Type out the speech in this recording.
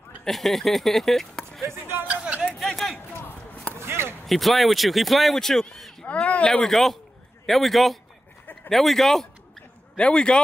He playing with you. He playing with you. There we go. There we go. There we go. There we go.